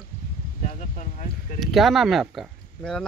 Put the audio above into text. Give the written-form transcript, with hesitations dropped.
ज़्यादा प्रभावित करें। क्या नाम है आपका? मेरा।